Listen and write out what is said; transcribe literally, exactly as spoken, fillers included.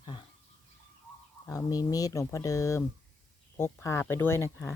ค่ะ เรามีมีดหลวงพ่อเดิม พกพาไปด้วยนะคะ